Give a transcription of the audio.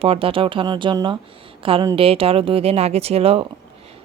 পর্দাটা ওঠানোর জন্য, কারণ ডেট আরও 2 দিন আগে ছিল।